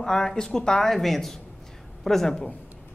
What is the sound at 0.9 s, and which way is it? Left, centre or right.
A woman's voice, centre.